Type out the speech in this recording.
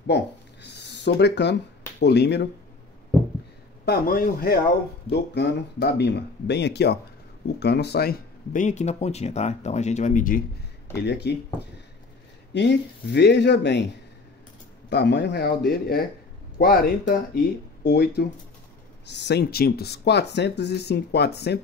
Bom, sobrecano, polímero, tamanho real do cano da Bima. Bem aqui, ó, o cano sai bem aqui na pontinha, tá? Então a gente vai medir ele aqui. E veja bem, o tamanho real dele é 48 centímetros, 450